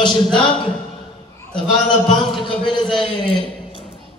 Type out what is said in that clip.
של דג, אתה בא לבנק לקבל איזה.